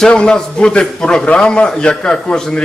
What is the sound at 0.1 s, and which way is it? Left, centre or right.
A man's voice, centre.